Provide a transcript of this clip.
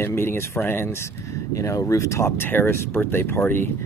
Meeting his friends, you know, rooftop terrace birthday party.